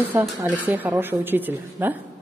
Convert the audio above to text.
Алексей хороший учитель, да?